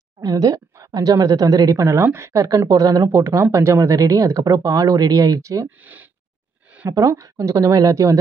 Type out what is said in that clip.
அதாவது பஞ்சாமிர்தத்தை வந்து ரெடி பண்ணலாம். கற்கண்டு போடுறதா இருந்தாலும் போட்டுக்கலாம். பஞ்சாமிர்தம் ரெடி. அதுக்கப்புறம் பாலும் ரெடி ஆயிடுச்சு. அப்புறம் கொஞ்சம் கொஞ்சமாக எல்லாத்தையும் வந்து.